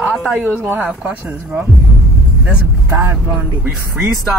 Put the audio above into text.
I thought you was gonna have questions, bro. That's bad, Blondie. We freestyle.